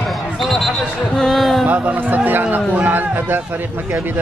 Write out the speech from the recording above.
ماذا نستطيع أن نقول عن أداء فريق مكابي؟